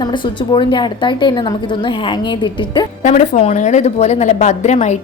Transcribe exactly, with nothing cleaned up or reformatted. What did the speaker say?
നമ്മുടെ സ്വിച്ച് ബോർഡിന്റെ അടുത്തായിട്ട് തന്നെ നമുക്കിതൊന്ന് ഹാങ് ചെയ്തിട്ടിട്ട് നമ്മുടെ ഫോണുകൾ ഇതുപോലെ നല്ല ഭദ്രമായിട്ട്.